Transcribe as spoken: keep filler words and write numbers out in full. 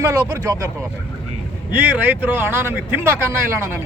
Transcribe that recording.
ಮೇಲೆ ಒಬ್ಬರು ಜವಾಬ್ದಾರಿ ತಗೋಬೇಕು. ಈ ರೈತರು ಹಣ ನಮಗೆ ತಿಂಬಕನ್ನ ಇಲ್ಲ ಅಣ್ಣ ನಮಗೆ.